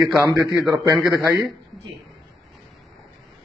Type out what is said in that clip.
ये काम देती है, जरा पहन के दिखाइए। जी।